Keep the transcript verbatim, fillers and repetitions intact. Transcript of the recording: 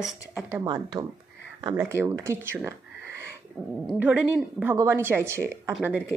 একটা মাধ্যম, আমরা কেউ কিচ্ছু না। ধরে নিন ভগবানই চাইছে আপনাদেরকে।